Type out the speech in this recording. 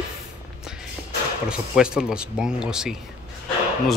Por supuesto los bongos y unos.